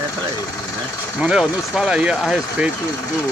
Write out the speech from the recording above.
Para eles, né? Manuel, nos fala aí a respeito do